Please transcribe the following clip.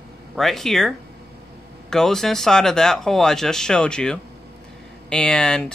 Right here, goes inside of that hole I just showed you, and